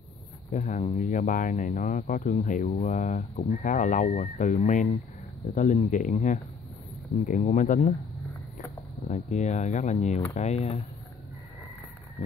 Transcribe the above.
Cái thằng Gigabyte này nó có thương hiệu cũng khá là lâu rồi, từ main tới linh kiện ha, linh kiện của máy tính đó. Là kia rất là nhiều cái.